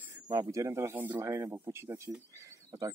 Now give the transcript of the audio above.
Má buď jeden telefon, druhý nebo k počítači a tak.